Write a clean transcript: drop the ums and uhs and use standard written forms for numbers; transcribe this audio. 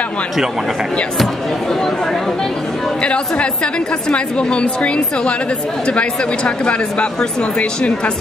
2.1, okay. Yes. It also has 7 customizable home screens, so a lot of this device that we talk about is about personalization and